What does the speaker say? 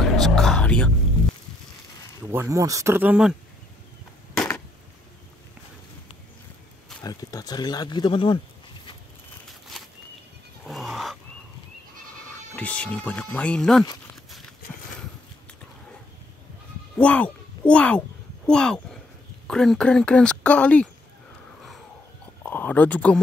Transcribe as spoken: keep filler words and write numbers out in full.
Keren sekali ya. Hewan monster teman-teman. Ayo kita cari lagi teman-teman. Wah, di sini banyak mainan. Wow, wow, wow. Keren, keren, keren sekali. Ada juga.